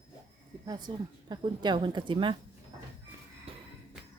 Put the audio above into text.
สิพาซุ่มพระคุณเจ้าเพิ่นกสิมา